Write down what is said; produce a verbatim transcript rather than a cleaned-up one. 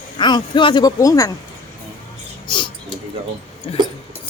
เอ้าคือว่าสิบ่ปรุงซั่น ปรุงคือเก่า